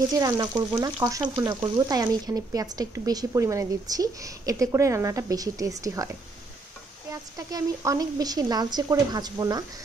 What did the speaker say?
ভেজে রান্না করব না, কষা ভুনা করব, তাই আমি এখানে পেঁয়াজটা একটু বেশি পরিমাণে দিচ্ছি, এতে করে রান্নাটা বেশি টেস্টি হয়। পেঁয়াজটাকে আমি অনেক বেশি লালচে করে ভাজবো না।